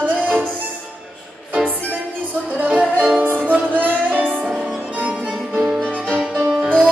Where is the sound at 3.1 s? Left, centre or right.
Right.